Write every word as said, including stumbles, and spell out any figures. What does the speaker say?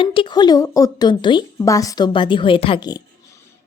Romantic হলেও অত্যন্তই বাস্তববাদী হয়ে থাকে।